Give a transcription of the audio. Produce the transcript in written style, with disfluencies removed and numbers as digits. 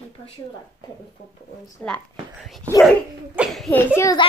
She was like putting football and stuff. Like, yeah, she was.